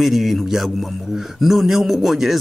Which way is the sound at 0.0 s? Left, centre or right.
Centre.